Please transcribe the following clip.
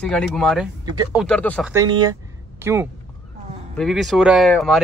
गाड़ी घुमा रहे हैं क्योंकि उतर तो सकते ही नहीं है, क्यों बेबी भी सो रहा है। हमारे।